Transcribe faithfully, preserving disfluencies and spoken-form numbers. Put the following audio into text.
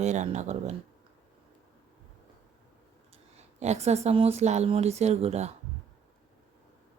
রান্না করবেন। এক চা চামচ লাল মরিচের গুঁড়া।